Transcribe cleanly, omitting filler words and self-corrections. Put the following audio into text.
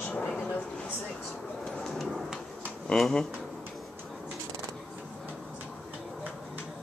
She big enough to be sexy. Mm-hmm.